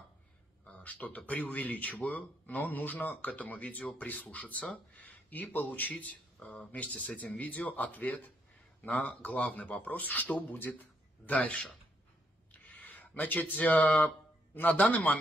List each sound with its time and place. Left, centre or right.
0.7 s speech: left
12.6 s a sound: left
14.9 s speech: left